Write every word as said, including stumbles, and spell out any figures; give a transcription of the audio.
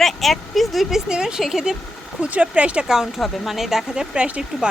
এক পিস দুই পিস নেবেন, সেক্ষেত্রে খুচরা প্রাইসটা কাউন্ট হবে, মানে দেখা যায় প্রাইসটা একটু।